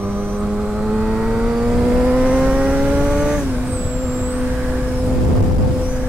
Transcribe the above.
(no speech)